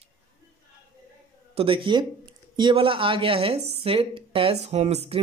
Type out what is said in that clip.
तो देखिए ये वाला आ गया है set as home screen.